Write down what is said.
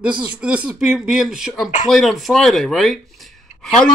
This is being played on Friday, right? How do